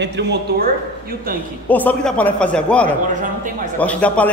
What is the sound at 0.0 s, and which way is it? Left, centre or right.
Speech, right.